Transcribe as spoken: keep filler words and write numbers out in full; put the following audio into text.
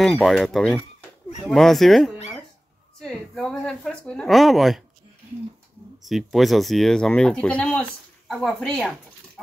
Vaya, está bien. ¿Va así, ve? Sí, lo vamos a hacer fresco, ¿no? Ah, vaya. Sí, pues así es, amigo. Aquí pues. Tenemos agua fría.